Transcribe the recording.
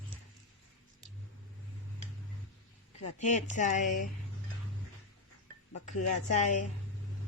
เขือเทศใส่ บะเขือใส่